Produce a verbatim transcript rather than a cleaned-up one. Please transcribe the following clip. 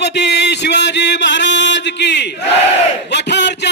छत्रपती शिवाजी महाराज की. वठारच्या.